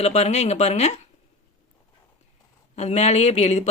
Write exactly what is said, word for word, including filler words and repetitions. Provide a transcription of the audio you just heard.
இதில் பாருங்கள், இங்கே பாருங்கள், அது மேலேயே இப்படி எழுதி.